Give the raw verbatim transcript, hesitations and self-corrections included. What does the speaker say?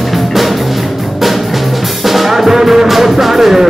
I don't know how it started.